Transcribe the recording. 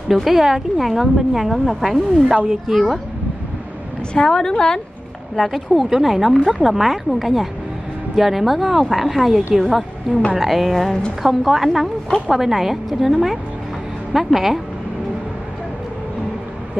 Được cái nhà Ngân, bên nhà Ngân là khoảng đầu giờ chiều á. Sao á, đứng lên. Là cái khu chỗ này nó rất là mát luôn cả nhà. Giờ này mới có khoảng 2 giờ chiều thôi, nhưng mà lại không có ánh nắng khuất qua bên này á, cho nên nó mát, mát mẻ.